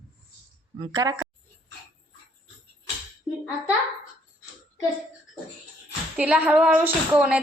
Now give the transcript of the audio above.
करा. आता कस? तिला हळूहळू शिकव नाही.